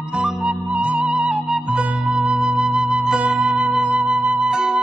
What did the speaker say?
(no speech)